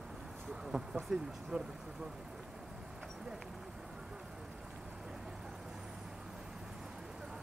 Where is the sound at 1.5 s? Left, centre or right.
Right.